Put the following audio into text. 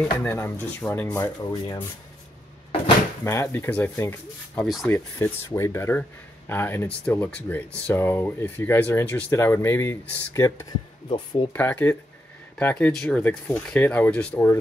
And then I'm just running my OEM mat because I think obviously it fits way better and it still looks great. So if you guys are interested, I would maybe skip the full package or the full kit. I would just order